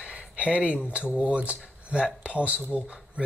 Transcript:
Heading towards that possible.